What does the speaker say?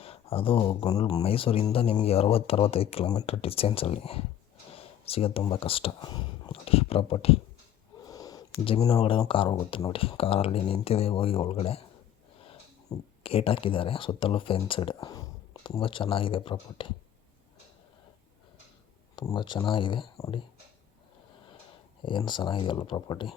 ಅದು ಮೈಸೂರಿಂದ ನಿಮಗೆ 60-65 ಕಿಲೋಮೀಟ್ರ್ ಡಿಸ್ಟೆನ್ಸಲ್ಲಿ ಸಿಗೋದು ತುಂಬ ಕಷ್ಟ. ನೋಡಿ ಪ್ರಾಪರ್ಟಿ. ಜಮೀನು ಒಳಗಡೆ ಕಾರ್ ಹೋಗುತ್ತೆ ನೋಡಿ. ಕಾರಲ್ಲಿ ನಿಂತಿದೆ, ಹೋಗಿ ಒಳಗಡೆ ಗೇಟ್ ಹಾಕಿದ್ದಾರೆ, ಸುತ್ತಲೂ ಫೆನ್ಸ್ಡ್. ತುಂಬ ಚೆನ್ನಾಗಿದೆ ಪ್ರಾಪರ್ಟಿ, ತುಂಬ ಚೆನ್ನಾಗಿದೆ ನೋಡಿ. ಏನು ಚೆನ್ನಾಗಿದೆ ಅಲ್ಲ ಪ್ರಾಪರ್ಟಿ.